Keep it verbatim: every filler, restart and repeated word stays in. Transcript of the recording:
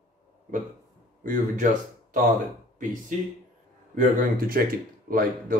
But we've just started P C. We are going to check it like the